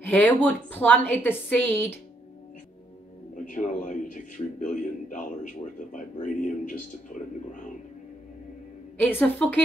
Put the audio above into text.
Hayward planted the seed. But I cannot allow you to take $3 billion worth of vibranium just to put it in the ground. It's a fucking